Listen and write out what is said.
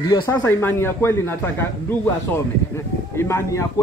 Ndio sasa imani ya kweli nataka ndugu asome. Imani ya kweli.